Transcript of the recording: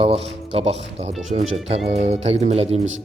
Qabaq, daha doğrusu öncə təqdim elədiyimiz.